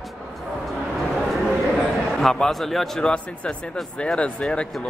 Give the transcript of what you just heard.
Rapaz ali, ó, tirou a 160 0 0 km.